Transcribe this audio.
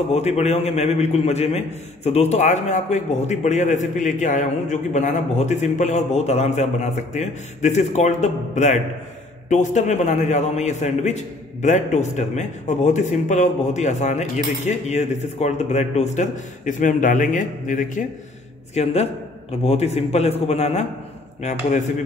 बहुत ही बढ़िया होंगे, मैं भी बिल्कुल मजे में। तो दोस्तों आज मैं आपको एक बहुत ही बढ़िया रेसिपी लेके आया हूं जो कि बनाना बहुत ही सिंपल है और बहुत आराम से आप बना सकते हैं। This is called the bread toaster में बनाने जा रहा हूं मैं ये sandwich bread toaster में, और बहुत ही सिंपल और बहुत ही आसान है। ये देखिए, ये this is called the bread toaster. इसमें हम डालेंगे, ये देखिए इसके अंदर, और बहुत ही सिंपल है इसको बनाना। मैं आपको रेसिपी